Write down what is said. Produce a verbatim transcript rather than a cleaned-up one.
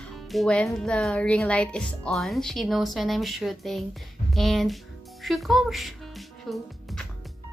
When the ring light is on, she knows when I'm shooting and she comes. So,